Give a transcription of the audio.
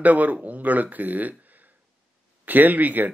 ஆண்டவர் உங்களுக்கு கேள்வி.